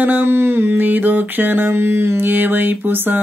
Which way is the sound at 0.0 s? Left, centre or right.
Right.